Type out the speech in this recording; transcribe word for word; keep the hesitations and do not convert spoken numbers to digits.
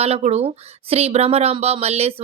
పాలకుడు శ్రీ భ్రమరాంబ మల్లేశ్వర.